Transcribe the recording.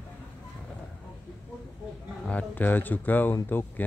Ada juga untuk